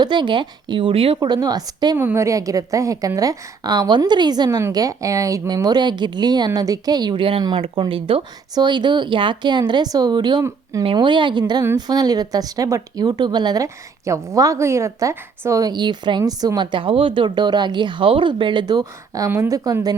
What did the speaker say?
ಜೊತೆಗೆ ಈ ವಿಡಿಯೋ ಕೂಡ ಅಷ್ಟೇ ಮೆಮೊರಿ ಆಗಿರುತ್ತೆ. ಯಾಕಂದರೆ ಒಂದು ರೀಸನ್ ನನಗೆ ಇದು ಮೆಮೊರಿ ಆಗಿರಲಿ ಅನ್ನೋದಕ್ಕೆ ಈ ವಿಡಿಯೋ ನಾನು ಮಾಡ್ಕೊಂಡಿದ್ದು. ಸೊ ಇದು ಯಾಕೆ ಅಂದರೆ, so video memory ಆಗಿಂದರೆ ನನ್ನ ಫೋನಲ್ಲಿ ಇರುತ್ತೆ ಅಷ್ಟೇ, ಬಟ್ ಯೂಟ್ಯೂಬಲ್ಲಾದರೆ ಯಾವಾಗೂ ಇರುತ್ತೆ. ಸೊ ಈ ಫ್ರೆಂಡ್ಸು ಮತ್ತು ಅವರು ದೊಡ್ಡವರಾಗಿ ಅವರು ಬೆಳೆದು ಮುಂದಕ್ಕೊಂದು.